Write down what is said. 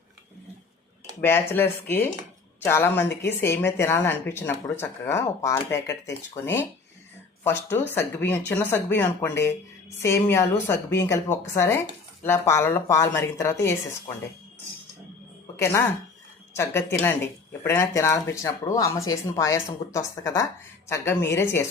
బ్యాచిలర్స్కి చాలామందికి సేమియా తినాలని అనిపించినప్పుడు చక్కగా ఒక పాల ప్యాకెట్ తెచ్చుకొని ఫస్ట్ సగ్గుబియ్యం, చిన్న సగ్గుబియ్యం అనుకోండి, సేమియాలు సగ్గుబియ్యం కలిపి ఒక్కసారి ఇలా పాలలో పాలు మరిగిన తర్వాత వేసేసుకోండి. ఓకేనా? చక్కగా తినండి. ఎప్పుడైనా తినాలనిపించినప్పుడు అమ్మ చేసిన పాయాసం గుర్తొస్తుంది కదా, చక్కగా మీరే చేసుకోండి.